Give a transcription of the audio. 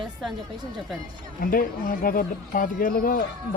చేస్తా అని చెప్పేసి నేను చెప్పాను. అంటే గత 25 ఏళ్ళుగా.